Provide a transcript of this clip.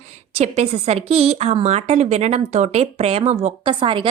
చెప్పేసేసరికి ఆ మాటలు వినడంతోటే ప్రేమ ఒక్కసారిగా.